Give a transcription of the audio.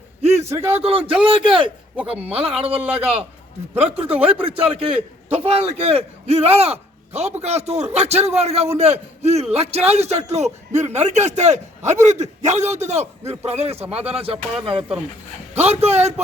ఈ శ్రీకాకుళం జిల్లాకే ఒక మల అడవుల్లాగా ప్రకృతి వైపరీత్యాలకి, తుఫాన్లకి ఈవేళ కాపు కాస్తూ రక్షణ గోడగా ఉండే ఈ లక్షలాది చెట్లు మీరు నరికేస్తే అభివృద్ధి ఎలాగవుతుందో మీరు ప్రజలకు సమాధానం చెప్పాలని అడుగుతున్నాం. Cargo airport.